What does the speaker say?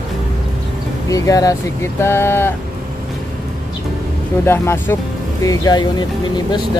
Di garasi kita sudah masuk 3 unit minibus.